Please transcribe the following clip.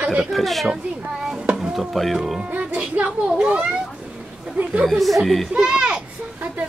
At a pet shop in Toa Payoh. You can see.